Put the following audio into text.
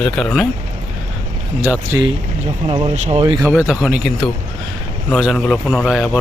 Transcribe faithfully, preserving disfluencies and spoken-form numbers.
কারণে যাত্রী যখন আবার স্বাভাবিক হবে, তখনই কিন্তু নৌযানগুলো পুনরায় আবার।